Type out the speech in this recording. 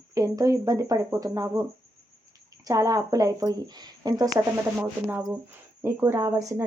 ఎంతో ఇబ్బంది పడిపోతున్నావు. చాలా అప్పులు అయిపోయి ఎంతో సతమతమవుతున్నావు. నీకు రావాల్సిన.